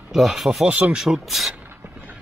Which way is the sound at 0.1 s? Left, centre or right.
Centre.